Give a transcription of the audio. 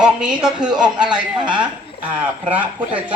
องค์นี้ก็คือองค์อะไรคะ พระพุทธเจ้า